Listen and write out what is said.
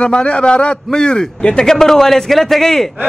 Ramaani abaaraad ma yidhi. Yatakabaru waa la iskala tegaye.